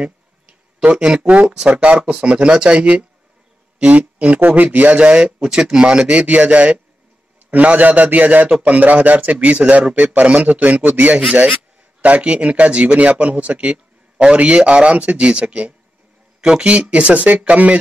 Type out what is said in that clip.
तो इनको सरकार को समझना चाहिए कि इनको भी दिया जाए, उचित मानदेय दिया जाए। ना ज़्यादा दिया जाए तो 15,000 से 20,000 रुपये पर मंथ तो इनको दिया ही जाए, ताकि इनका जीवन यापन हो सके और ये आराम से जी सकें। क्योंकि इससे कम में।